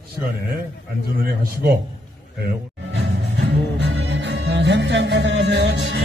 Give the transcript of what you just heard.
시간에 안전운행 하시고. 자, 상장 받아가세요.